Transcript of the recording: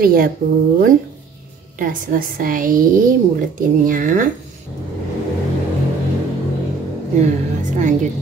Ya Bun, udah selesai buletinnya. Nah, selanjutnya.